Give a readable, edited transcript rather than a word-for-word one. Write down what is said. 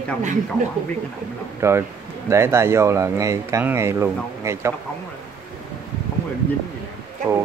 Trong cỏ không biết nó nằm ở đâu. Rồi để tay vô là ngay cắn ngay luôn, ngay chốc. Phóng lên dính gì nè.